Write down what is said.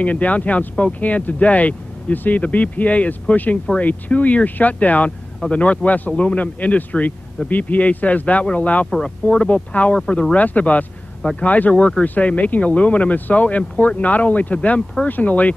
In downtown Spokane today, you see the BPA is pushing for a 2-year shutdown of the Northwest aluminum industry. The BPA says that would allow for affordable power for the rest of us. But Kaiser workers say making aluminum is so important not only to them personally,